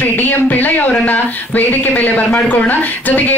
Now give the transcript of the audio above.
Shri DM Pillai ಅವರನ್ನ ವೇದಿಕೆ ಮೇಲೆ ಬರ್ಮಾಡ್ಕೊಳ್ಳೋಣ. ಜೊತೆಗೆ.